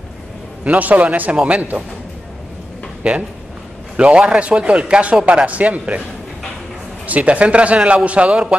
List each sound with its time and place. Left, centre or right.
0.7 s a man's voice: right
3.0 s a man's voice: right
7.1 s a man's voice: right